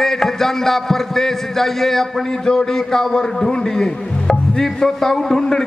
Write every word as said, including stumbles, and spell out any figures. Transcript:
सेठ जांदा परदेश जाइए, अपनी जोड़ी का वर ढूंढिए। ये तो ताऊ ढूंढण।